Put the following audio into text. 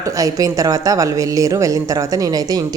అయిపోయిన తర్వాత వాళ్ళు వెళ్ళారు. వెళ్ళిన తర్వాత నేనైతే ఇంటికి.